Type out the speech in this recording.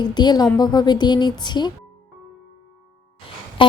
দিয়ে লম্বাভাবে দিয়ে নিচ্ছি।